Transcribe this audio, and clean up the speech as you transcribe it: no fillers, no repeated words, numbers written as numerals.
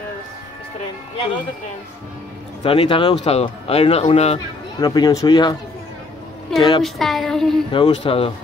Es tren. Hi ha dos de trens. Tony, ¿te ha gustado? A ver, una opinión suya. Me ha gustado. Me ha gustado.